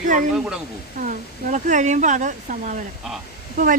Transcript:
കൂടെ അങ്ങ് പോകും. വിളക്ക് കഴിയുമ്പോൾ അത് സമാപനം. ഇപ്പോൾ.